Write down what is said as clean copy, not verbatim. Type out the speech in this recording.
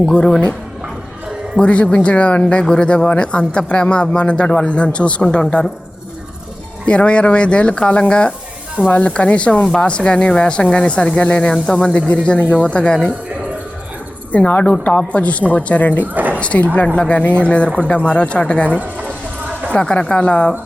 గురువుని. గురు చూపించడం అంటే గురుదేవ అని అంత ప్రేమ అభిమానంతో వాళ్ళు నన్ను చూసుకుంటూ ఉంటారు. 20-25 ఏళ్ళ కాలంగా వాళ్ళు కనీసం భాష కానీ వేషం కానీ సరిగ్గా లేని ఎంతోమంది గిరిజన యువత కానీ ఈనాడు టాప్ పొజిషన్కి వచ్చారండి. స్టీల్ ప్లాంట్లో కానీ లేదనుకుంటే మరో చోట కానీ రకరకాల.